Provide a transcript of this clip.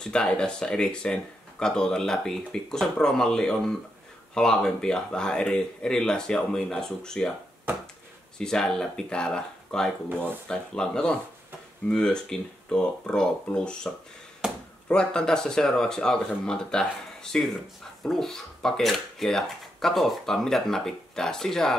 Sitä ei tässä erikseen katsota läpi. Pikkusen Pro-malli on halvempi ja vähän erilaisia ominaisuuksia sisällä pitävä kaikuluotain. Langaton myöskin tuo Pro Plus. Ruvetaan tässä seuraavaksi aukaisemaan tätä Chirp Plus-pakettia ja katsotaan, mitä tämä pitää sisällä.